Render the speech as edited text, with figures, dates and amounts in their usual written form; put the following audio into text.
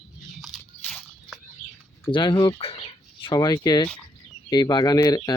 যাই হোক, সবাইকে এই বাগানের।